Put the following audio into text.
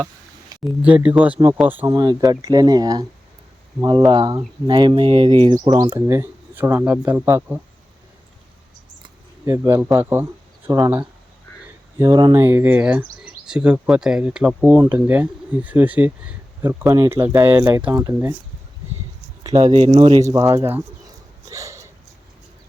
ఈ గడ్డి కోసమే కోస్తాము. ఈ గడ్డిలోనే మళ్ళా నయమయ్యేది ఇది కూడా ఉంటుంది. చూడండి బెల్పాకు, ఇది బెల్పాకు చూడండి. ఎవరన్నా ఇది సిక్కకపోతే ఇట్లా పువ్వు ఉంటుంది, ఇది చూసి పెరుక్కొని ఇట్లా గాయాలు అవుతూ ఉంటుంది. ఇట్లా అది నూరేసి బాగా.